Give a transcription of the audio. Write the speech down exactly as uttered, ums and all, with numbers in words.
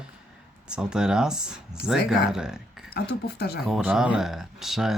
Co teraz? Zegarek. A tu powtarzają się, nie? Korale.